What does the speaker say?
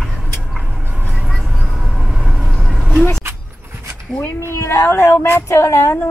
อุ้ยมีแล้วเร็วแม่เจอแล้ว